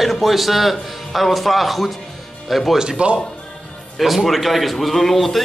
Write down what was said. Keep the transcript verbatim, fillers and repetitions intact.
De boys uh, hadden wat vragen goed. Hey boys, die bal. Is voor de kijkers, moeten we hem ondertekenen?